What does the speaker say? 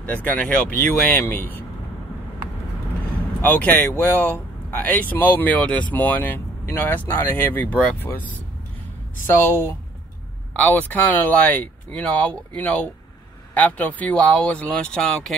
that's going to help you and me. Okay, well, I ate some oatmeal this morning. You know, that's not a heavy breakfast. So I was kind of like, you know, after a few hours, lunchtime came.